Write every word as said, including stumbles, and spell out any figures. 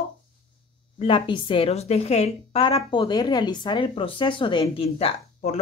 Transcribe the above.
Lapiceros de gel para poder realizar el proceso de entintado. Por